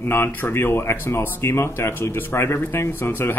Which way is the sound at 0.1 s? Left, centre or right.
Left.